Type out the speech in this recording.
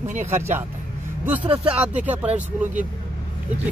महीने खर्चा आता है। दूसरी तरफ से आप देखें प्राइवेट स्कूलों की।